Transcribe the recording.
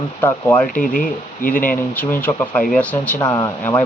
అంత క్వాలిటీ ఇది. ఇది నేను ఇంచుమించు ఒక 5 ఇయర్స్ నుంచి నా ఎంఐ.